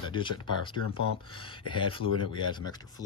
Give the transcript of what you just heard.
I did check the power steering pump. It had fluid in it. We added some extra fluid.